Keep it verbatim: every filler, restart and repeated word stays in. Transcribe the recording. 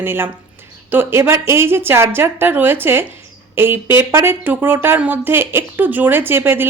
নিলাম। তো এবার এই যে চার্জারটা রয়েছে, এই পেপারের টুকরোটার মধ্যে একটু জোরে চেপে দিলাম।